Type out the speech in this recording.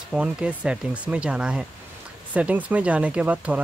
Phone के settings में जाना है। सेटिंग्स में जाने के बाद थोड़ा